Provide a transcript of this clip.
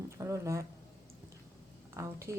เอาโลดแหละ เอาที่